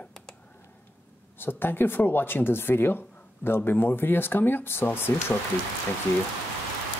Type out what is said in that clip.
So thank you for watching this video. There'll be more videos coming up, so I'll see you shortly. Thank you.